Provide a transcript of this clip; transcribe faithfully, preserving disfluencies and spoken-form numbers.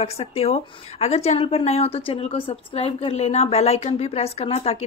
रख सकते हो। अगर चैनल पर नए हो तो चैनल को सब्सक्राइब कर लेना, बेल आइकन भी प्रेस करना ताकि।